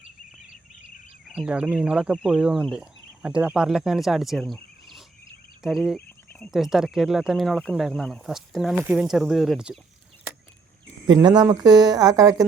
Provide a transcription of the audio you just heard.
അവിടെ മീനുകളൊക്കെ പോയി തോന്നുന്നുണ്ട്. മറ്റേത് ആ പറലൊക്കെ അങ്ങനെ ചാടിച്ചായിരുന്നു. അത്യാവശ്യം തിരക്കേടില്ലാത്ത മീനുകളൊക്കെ ഉണ്ടായിരുന്നതാണ്. ഫസ്റ്റ് നമുക്ക് ഇവൻ ചെറുത് കയറി അടിച്ചു. പിന്നെ നമുക്ക് ആ കഴക്ക്.